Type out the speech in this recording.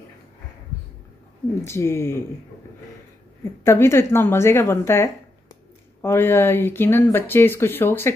जी, तभी तो इतना मज़े का बनता है और यकीनन बच्चे इसको शौक से।